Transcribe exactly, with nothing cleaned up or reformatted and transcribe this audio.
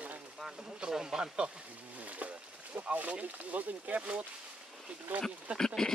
បានទ្រាំបានត អោលោតលោតកែបលោតពីលោត។